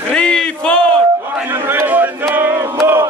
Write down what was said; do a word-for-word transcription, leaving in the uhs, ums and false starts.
Three, four. One, two, four.